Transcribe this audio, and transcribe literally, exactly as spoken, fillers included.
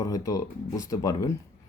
হয়তো বুঝতে পারবেন।